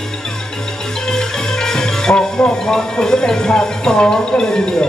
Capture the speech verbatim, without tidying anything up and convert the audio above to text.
ออกมอบความสุขให้ในฉากสองกันเลยทีเดียว